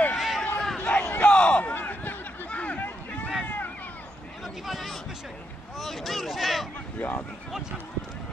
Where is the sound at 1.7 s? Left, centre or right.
Left.